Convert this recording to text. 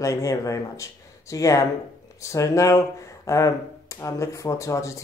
Blame him very much. So yeah, so now I'm looking forward to Argentina.